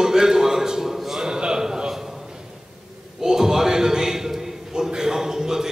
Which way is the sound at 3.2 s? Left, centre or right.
Centre.